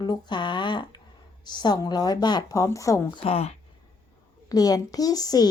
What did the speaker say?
ลูกค้า 200 บาทพร้อมส่งค่ะ เหรียญที่